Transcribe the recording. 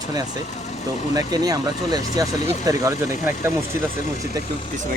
আছে, তো উনাকে নিয়ে আমরা চলে এসেছি আসলে ইফতারি করার জন্য। এখানে একটা মসজিদ আছে, মসজিদটা একটু পিছনে।